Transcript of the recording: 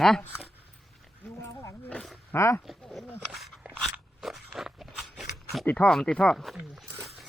ฮะ ฮะ มันติดท่อ มันติดท่อ